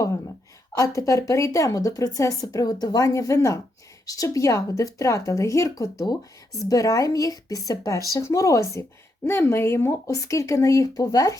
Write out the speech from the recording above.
А тепер перейдемо до процесу приготування вина. Щоб ягоди втратили гіркоту, збираємо їх після перших морозів. Не миємо, оскільки на їх поверхні